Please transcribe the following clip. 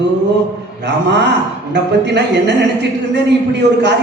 ராமா, உன்னை பத்தி நான் என்ன நினைச்சிட்டு இருந்தேன், நீ இப்படி ஒரு காரியம்.